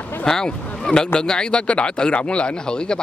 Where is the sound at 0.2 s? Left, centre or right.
Centre.